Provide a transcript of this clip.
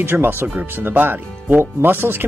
Major muscle groups in the body. Well, muscles can